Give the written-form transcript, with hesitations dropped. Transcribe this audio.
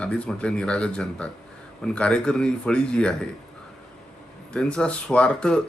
आधीच म्हटलं निरागस जनता, पण कार्यकारणी फळी जी आहे त्यांचा स्वार्थ.